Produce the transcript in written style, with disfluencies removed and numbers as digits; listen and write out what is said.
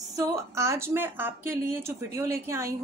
आज मैं आपके लिए जो वीडियो लेके आई हूँ।